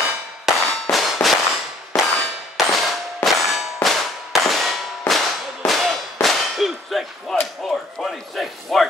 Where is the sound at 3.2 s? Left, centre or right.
Centre.